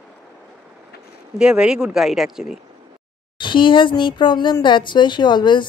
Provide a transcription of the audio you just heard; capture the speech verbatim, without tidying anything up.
They are very good guide actually. She has knee problem, that's why she always.